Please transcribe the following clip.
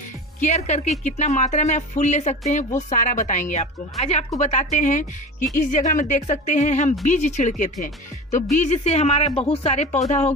Care करके कितना मात्रा में आप फूल ले सकते हैं वो सारा बताएंगे आपको। आज आपको बताते हैं कि इस जगह में देख सकते हैं हम बीज छिड़के थे, तो बीज से हमारा बहुत सारे पौधा हो।